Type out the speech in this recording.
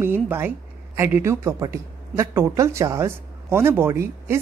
Mean by additive property? The total charge on a body is